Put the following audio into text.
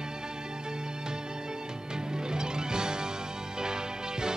(no speech)